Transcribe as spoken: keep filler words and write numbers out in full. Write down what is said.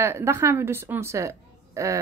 Uh, dan gaan we dus onze uh,